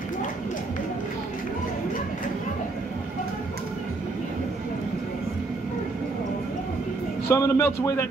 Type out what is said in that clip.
So I'm going to melt away that